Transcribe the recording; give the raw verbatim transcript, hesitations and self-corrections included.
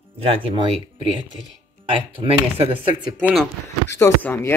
dragi moji prijatelji. A eto, meni je sada srce puno što sam vam